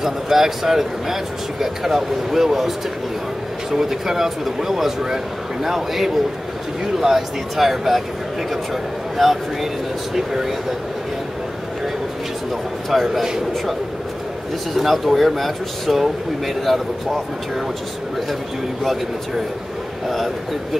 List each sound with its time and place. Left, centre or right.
0.0 s speech: centre
3.7 s speech: centre
9.2 s speech: centre
12.9 s speech: centre
14.7 s speech: centre